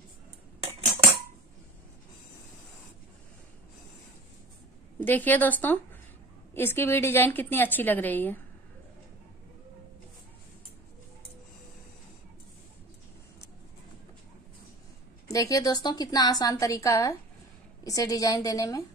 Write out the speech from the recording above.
देखिए दोस्तों, इसकी भी डिजाइन कितनी अच्छी लग रही है। देखिए दोस्तों, कितना आसान तरीका है इसे डिजाइन देने में।